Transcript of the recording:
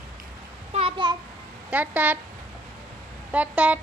แต๊ดแต๊ด แต๊ดแต๊ด